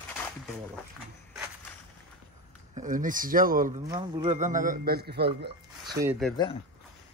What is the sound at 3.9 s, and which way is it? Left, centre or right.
Speech, centre.